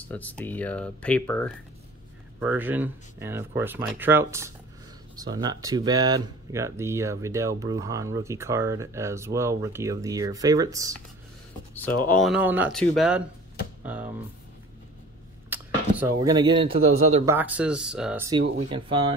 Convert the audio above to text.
That's the paper version. And of course, Mike Trout. So not too bad. We got the Vidal Brujan rookie card as well, Rookie of the Year favorites. So all in all, not too bad. So we're going to get into those other boxes, see what we can find.